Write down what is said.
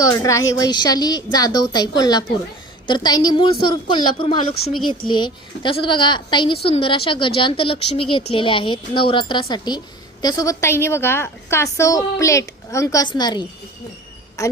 Order आहे वैशाली जाधव ताई, कोल्हापूर. तर ताईंनी मूळ स्वरूप कोल्हापूर महालक्ष्मी घेतली आहे. त्यासोबत बघा, ताईंनी सुंदर अशा गजांत लक्ष्मी घेतलेल्या आहेत नवरात्रासाठी. त्यासोबत ताईने बघा कासव प्लेट अंक असणारी. आणि.